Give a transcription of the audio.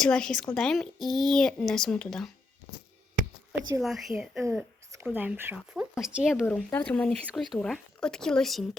Ці лахи складаємо і несемо туди. Оці лахи складаємо в шафу. Ось ці я беру. Завтра у мене фізкультура. Отакі лосінки.